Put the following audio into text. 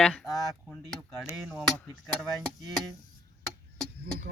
આ કુંડીઓ કાઢીને આમાં ફિટ કરવાની છે.